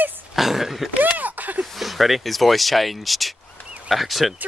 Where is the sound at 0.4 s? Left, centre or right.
Centre.